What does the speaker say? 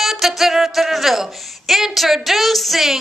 Introducing.